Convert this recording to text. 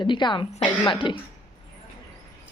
દીકા, આમ સાઈડમાંથી.